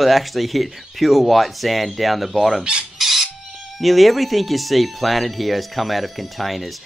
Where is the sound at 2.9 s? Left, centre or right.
Centre.